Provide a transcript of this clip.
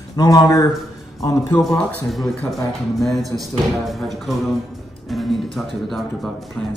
No longer on the pill box. I've really cut back on the meds. I still have hydrocodone, and I need to talk to the doctor about the plans.